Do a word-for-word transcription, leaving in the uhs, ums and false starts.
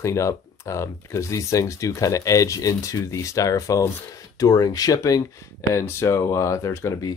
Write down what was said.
Clean up, um, because these things do kind of edge into the styrofoam during shipping, and so uh, there's gonna be